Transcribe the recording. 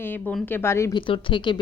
বোনকে বাড়ির ভিতর থেকে।